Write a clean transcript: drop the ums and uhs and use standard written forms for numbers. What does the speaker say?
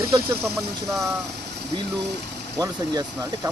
Agriculture సంబంధించిన వీళ్ళు owners ఏం చేస్తున్నారు అంటే.